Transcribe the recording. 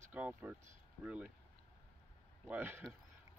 Comfort, really. Why?